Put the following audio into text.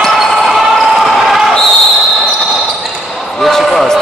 10 posti.